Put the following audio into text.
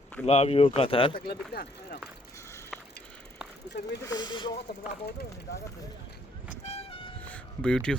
Love you Qatar. Taglamig na. Ano? Sa Gwito, naliligo ako sa babaw doon, may dagat eh. Beautiful.